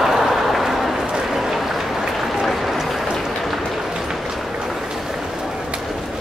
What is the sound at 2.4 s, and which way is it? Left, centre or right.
Applause, centre.